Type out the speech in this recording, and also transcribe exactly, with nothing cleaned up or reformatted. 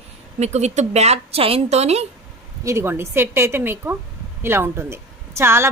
మీకు with back చైన్తోని. ఇదిగోండి, set అయితే మీకు ఇలా ఉంటుంది. చాలా.